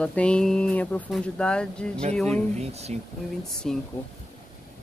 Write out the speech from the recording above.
Ela tem a profundidade de 1,25 m. 1,25.